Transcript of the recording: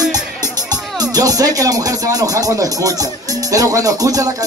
Yo sé que la mujer se va a enojar cuando escucha, pero cuando escucha la canción.